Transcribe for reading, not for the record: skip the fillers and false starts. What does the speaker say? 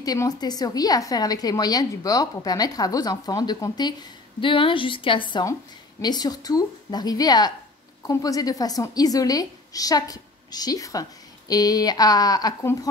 Montessori à faire avec les moyens du bord pour permettre à vos enfants de compter de 1 jusqu'à 100, mais surtout d'arriver à composer de façon isolée chaque chiffre et à comprendre.